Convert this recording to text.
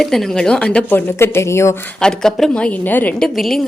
தனங்களும் அந்த பொண்ணுக்கு தெரியும். அதுக்கப்புறமா என்ன ரெண்டு வில்லிங்க.